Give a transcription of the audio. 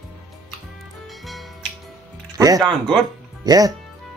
Pretty darn good. Yeah.